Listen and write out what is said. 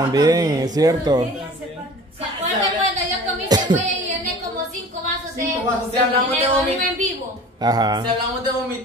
También, es cierto. ¿Se acuerdan cuando yo comí cebolla y llené como 5 vasos de Si hablamos de en vivo? Ajá. Si hablamos de vomitar.